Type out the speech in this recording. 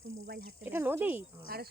এটা নদী?